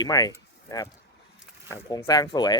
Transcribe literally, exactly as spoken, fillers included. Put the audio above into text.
ใหม่นะครับ โครงสร้างสวย